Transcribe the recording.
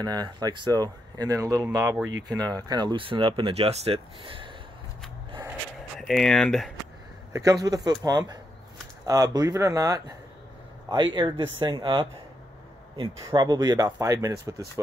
like so, and then a little knob where you can kind of loosen it up and adjust it. And it comes with a foot pump. Believe it or not, I aired this thing up in probably about 5 minutes with this foot.